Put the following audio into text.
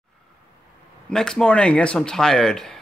Next morning, yes, I'm tired.